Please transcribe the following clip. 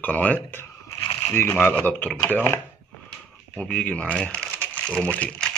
قنوات، بيجي معاه ال adapter بتاعه وبيجي معاه ريموتين.